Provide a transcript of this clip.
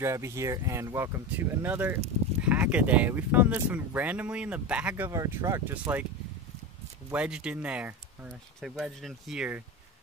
Drabby here, and welcome to another Pack-A-Day. We found this one randomly in the back of our truck, just like wedged in there, or I should say wedged in here.